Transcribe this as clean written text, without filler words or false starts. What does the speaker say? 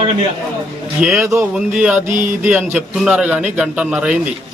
ఏదో ఉంది అది ఇది అని చెప్తున్నారు కానీ గంటన్నర అయింది.